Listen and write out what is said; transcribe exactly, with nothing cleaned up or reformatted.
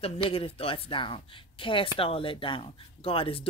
Them negative thoughts down. Cast all that down. God is doing.